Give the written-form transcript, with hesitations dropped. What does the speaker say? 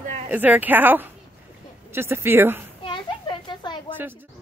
Is there a cow? Just a few. Yeah, I think there's just like one.